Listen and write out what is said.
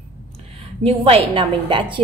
Như vậy là mình đã chia.